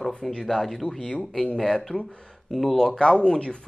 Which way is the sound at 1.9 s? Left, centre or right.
Left.